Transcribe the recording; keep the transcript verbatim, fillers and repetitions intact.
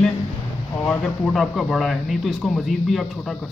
और अगर पोर्ट आपका बड़ा है, नहीं तो इसको मज़ीद भी आप छोटा कर।